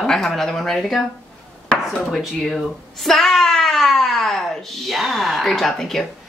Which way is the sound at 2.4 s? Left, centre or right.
Centre.